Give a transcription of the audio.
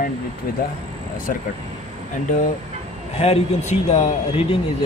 It with the circuit, and here you can see the reading is.